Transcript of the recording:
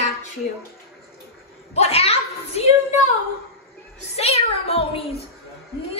Statue. But as you know, ceremonies.